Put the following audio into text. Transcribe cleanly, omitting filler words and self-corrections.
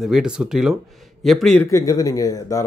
இந்த வீட்டை சுற்றிலும் எப்படி இருக்குங்கிறத நீங்கள் தாராளமாக.